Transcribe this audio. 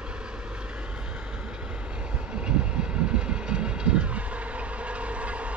(no speech)